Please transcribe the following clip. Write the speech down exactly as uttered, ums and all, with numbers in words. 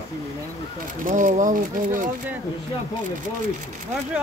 Malo ovamo pogled. Još jedan pogled, Bojoviću. Može.